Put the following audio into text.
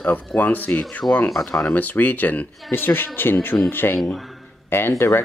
Of Guangxi Zhuang Autonomous Region, Mr. Qin Chunsheng, and Director.